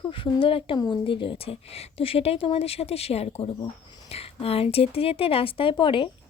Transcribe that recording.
খুব সুন্দর একটা মন্দির রয়েছে, তো সেটাই তোমাদের সাথে শেয়ার করব। আর যেতে যেতে রাস্তায় পড়ে।